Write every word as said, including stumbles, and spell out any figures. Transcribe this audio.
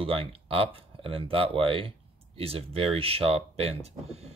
Going up and then that way is a very sharp bend.